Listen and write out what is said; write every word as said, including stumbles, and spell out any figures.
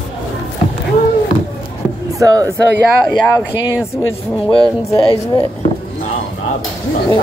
So so y'all y'all can switch from welding to H V A C? I don't know. I've been